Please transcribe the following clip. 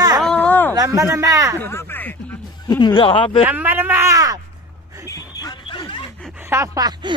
हाँ। लंबा लंबा। यहाँ पे। लंबा लंबा।